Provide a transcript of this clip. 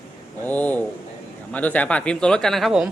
โอ้ เดี๋ยวมาดูแสงผ่านฟิล์มตัวรถกันนะครับผม